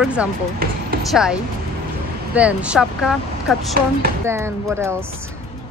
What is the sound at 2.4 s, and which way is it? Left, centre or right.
A woman's voice, centre.